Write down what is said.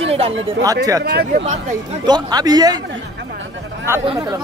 नहीं डालने देता। अच्छा अच्छा, ये बात कही थी। तो अब ये आपको मतलब।